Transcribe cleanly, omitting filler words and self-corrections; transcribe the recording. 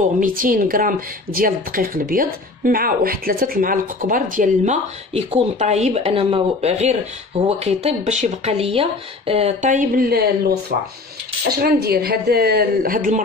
200 غرام ديال الدقيق الأبيض مع واحد 3 المعالق كبار ديال الماء يكون طايب، أنا ما غير هو كيطيب باش يبقى ليا طايب الوصفة. اش غندير هاد المرة؟